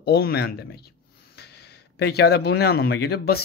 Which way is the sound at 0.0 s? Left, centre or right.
Left.